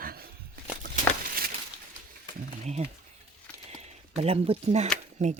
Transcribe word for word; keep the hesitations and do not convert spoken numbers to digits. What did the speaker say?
Ayan. Malambot na. Medyo.